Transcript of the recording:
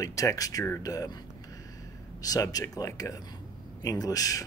Textured subject like a English.